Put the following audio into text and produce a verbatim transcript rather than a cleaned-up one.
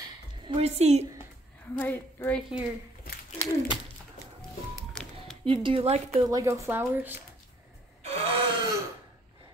Where's he? Right, right here. You do you like the Lego flowers?